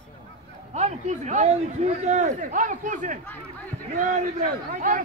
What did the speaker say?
Ajmo Kuze, ajmo! Kreni, Kuze! Ajmo Kuze! Kreni, bre! Ajmo.